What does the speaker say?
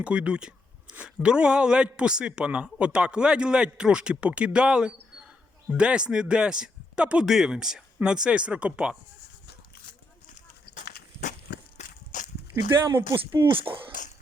Йдуть. Дорога ледь посипана. Отак ледь-ледь трошки покидали. Десь не десь. Та подивимося на цей сракопад. Йдемо по спуску.